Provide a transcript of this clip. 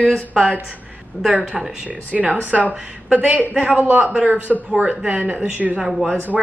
But they're tennis shoes, you know, so, but they have a lot better support than the shoes I was wearing.